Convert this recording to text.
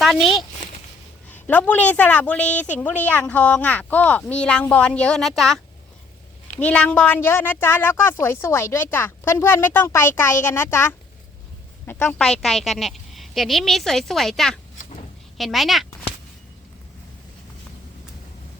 ตอนนี้ ลพบุรีสระบุรี สิงห์บุรีอ่างทองอ่ะ ก็มีรังบอนเยอะนะจ๊ะ มีรังบอนเยอะนะจ๊ะ แล้วก็สวยๆด้วยจ้ะ เพื่อนๆไม่ต้องไปไกลกันนะจ๊ะ ไม่ต้องไปไกลกันเนี่ย เดี๋ยวนี้มีสวยๆจ้ะ เห็นไหมเนี่ย